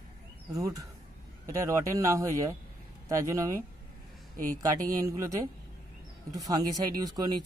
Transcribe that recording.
Root এটা rotten না হয়ে যায় তার জন্য আমি এই কাটিং এন্ডগুলোতে একটু ফাঙ্গিসাইড ইউজ করে নিচ্ছি।